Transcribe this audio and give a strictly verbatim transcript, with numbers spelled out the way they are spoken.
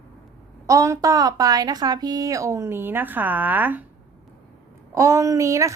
องค์ต่อไปนะคะพี่องค์นี้นะคะ องค์นี้นะคะ